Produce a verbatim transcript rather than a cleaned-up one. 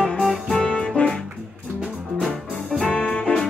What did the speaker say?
(no speech)